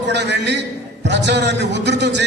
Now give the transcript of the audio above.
కూడా వెళ్ళి ప్రచారాన్ని ఉధృతం.